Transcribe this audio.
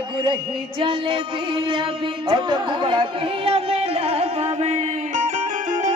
गुरही जलेबिया और टेम्पू बढ़ा के। बिया में लगावे।